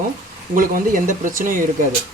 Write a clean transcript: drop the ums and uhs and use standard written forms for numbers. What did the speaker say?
உங்களுக்கு வந்து எந்த பிரச்சனையும் இருக்காது.